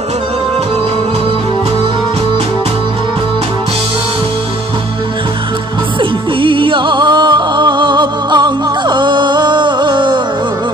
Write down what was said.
Siap angka.